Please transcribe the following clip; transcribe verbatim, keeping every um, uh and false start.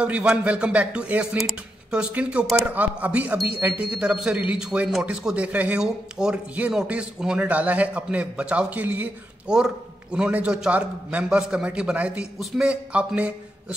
Everyone, welcome back to A S NEET. तो screen के ऊपर आप अभी अभी N T A की तरफ से रिलीज हुए नोटिस को देख रहे हो और ये नोटिस उन्होंने डाला है अपने बचाव के लिए। और उन्होंने जो चार मेंबर्स कमेटी बनाई थी उसमें आपने।